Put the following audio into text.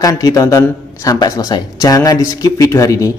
Ditonton sampai selesai. Jangan di skip video hari ini.